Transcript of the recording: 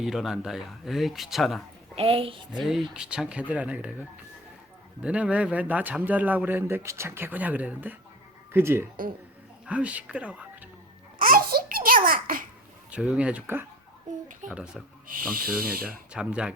일어난다, 야. 에이, 귀찮아. 에이. 에이, 귀찮게들 하네, 그래. 너네 왜 나 잠잘라고 그랬는데 귀찮게 그냐 그랬는데? 그지? 응. 아유, 시끄러워, 그래. 아, 시끄러워. 조용히 해줄까? 응, 그래. 알았어. 그럼 조용히 해자. 잠자게.